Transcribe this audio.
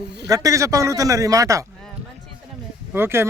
గట్టిగా చెప్పగలుగుతున్నారు ఈ మాట. మంచి ఇతనమే. ఓకే.